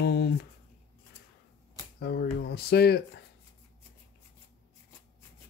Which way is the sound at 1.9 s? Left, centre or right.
Left.